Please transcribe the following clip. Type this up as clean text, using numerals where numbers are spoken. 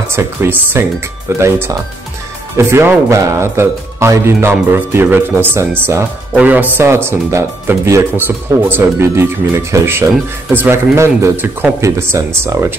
Automatically sync the data. If you are aware the ID number of the original sensor, or you are certain that the vehicle supports OBD communication, it's recommended to copy the sensor, which